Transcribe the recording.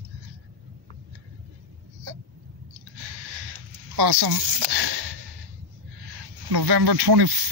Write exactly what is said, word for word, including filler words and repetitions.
Awesome. November twenty.